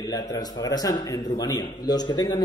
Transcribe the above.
La Transfagarasan en Rumanía. Los que tengan